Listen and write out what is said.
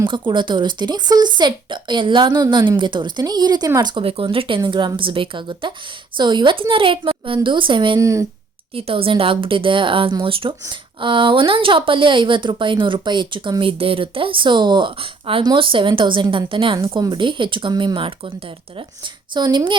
ಕೂಡ ತೋರಿಸ್ತೀನಿ. Full set ಎಲ್ಲನೂ ನಾನು ನಿಮಗೆ ತೋರಿಸ್ತೀನಿ. ಈ ರೀತಿ ಮಾಡಿಸ್ಕೋಬೇಕು ಅಂದರೆ 10 ಗ್ರಾಮ್ಸ್ ಬೇಕಾಗುತ್ತೆ. ಸೊ ಇವತ್ತಿನ ರೇಟ್ ಬಂದು 70,000 ಆಗಿಬಿಟ್ಟಿದೆ ಆಲ್ಮೋಸ್ಟು. ಒಂದೊಂದು ಶಾಪಲ್ಲಿ 50 ರೂಪಾಯಿ, 100 ರೂಪಾಯಿ ಹೆಚ್ಚು ಕಮ್ಮಿ ಇದ್ದೇ ಇರುತ್ತೆ. ಸೊ ಆಲ್ಮೋಸ್ಟ್ 7,000 ಅಂತಲೇ ಅಂದ್ಕೊಂಬಿಡಿ, ಹೆಚ್ಚು ಕಮ್ಮಿ ಮಾಡ್ಕೊತಾ ಇರ್ತಾರೆ. ಸೊ ನಿಮಗೆ.